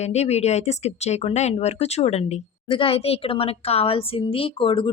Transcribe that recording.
Video అయితే skip చేయకుండా end వరకు చూడండి. ముందుగా అయితే ఇక్కడ మనకు కావాల్సింది కోడిగుడ్డు.